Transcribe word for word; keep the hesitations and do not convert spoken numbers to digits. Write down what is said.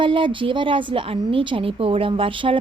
వల్ల జీవరాశులు అన్నీ చనిపోవడం, వర్షాలు.